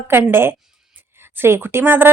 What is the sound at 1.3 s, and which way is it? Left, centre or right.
Speech, right.